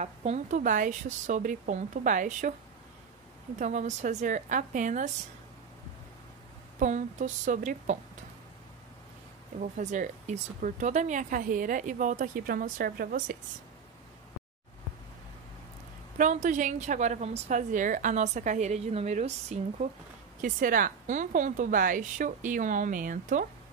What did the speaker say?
Ponto baixo sobre ponto baixo. Então, vamos fazer apenas ponto sobre ponto. Eu vou fazer isso por toda a minha carreira e volto aqui pra mostrar pra vocês. Pronto, gente, agora vamos fazer a nossa carreira de número 5, que será um ponto baixo e um aumento.